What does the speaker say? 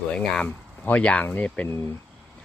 สวยงาม เพราะยางนี่เป็น